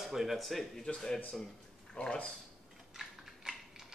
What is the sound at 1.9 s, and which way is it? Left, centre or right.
Speech, centre.